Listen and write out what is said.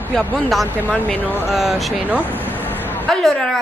Più abbondante, ma almeno ceno. Allora.